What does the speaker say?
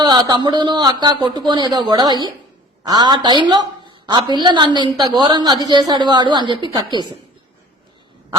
తమ్ముడును అక్క కొట్టుకొని ఏదో గొడవ అయ్యి ఆ టైంలో ఆ పిల్ల నన్ను ఇంత ఘోరంగా అది చేశాడు వాడు అని చెప్పి కక్కేసింది.